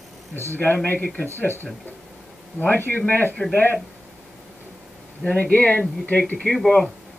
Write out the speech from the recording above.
This has got to make it consistent. Once you've mastered that, then again, you take the cue ball.